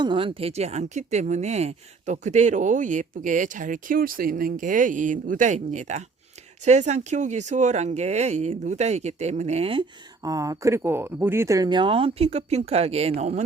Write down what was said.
은 되지 않기 때문에 또 그대로 예쁘게 잘 키울 수 있는 게 이 누다입니다. 세상 키우기 수월한 게 이 누다이기 때문에 그리고 물이 들면 핑크핑크하게 너무.